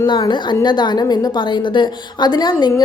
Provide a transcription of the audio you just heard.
ഒന്നാണ് അന്നദാനം എന്ന് പറയുന്നത്. അതിനാൽ നിങ്ങൾ.